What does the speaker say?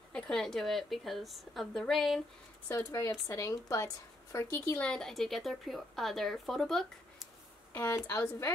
I couldn't do it because of the rain, so it's very upsetting. But for Geekyland, I did get their photo book, and I was very